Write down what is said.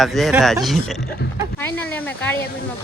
છે તાજી. ફાઇનલી અમે કાળિયાબીડમાં.